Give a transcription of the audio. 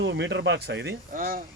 Metre box ఇది.